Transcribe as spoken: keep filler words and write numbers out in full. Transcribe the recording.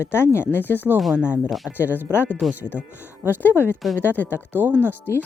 Питання не зі злого наміру, а через брак досвіду. Важливо відповідати тактовно.